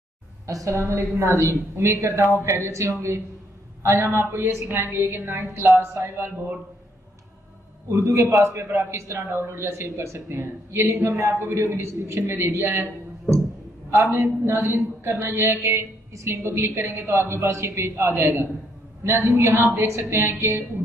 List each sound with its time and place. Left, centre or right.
0.5 s a woman's voice: right
0.7 s a man's voice: right
7.9 s a man's voice: right
14.1 s a man's voice: right
15.6 s a man's voice: right